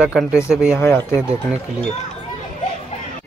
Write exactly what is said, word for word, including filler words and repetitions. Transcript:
Country से भी यहाँ आते हैं देखने के लिए।